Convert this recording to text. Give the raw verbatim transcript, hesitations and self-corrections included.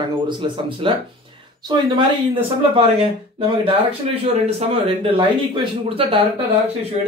ஒரு சில சம்ஸ்ல. ஸோ இந்த மாதிரி இந்த சம்ல பாருங்க, நமக்கு டைரக்ஷன் ரேஷியோ ரெண்டு சம ரெண்டு லைன் ஈக்குவேஷன் கொடுத்தா டேரக்டா டைரக்ஷன் ரேஷியோ.